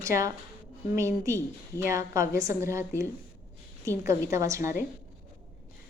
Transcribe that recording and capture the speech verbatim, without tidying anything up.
च्या मेहंदी या काव्यसंग्रहातील तीन कविता वाचणार आहे.